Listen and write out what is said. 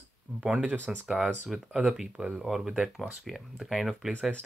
bondage of sanskars with other people or with the atmosphere, the kind of place I